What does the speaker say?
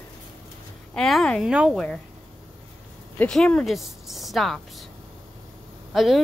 And out of nowhere, the camera just stops. Like, it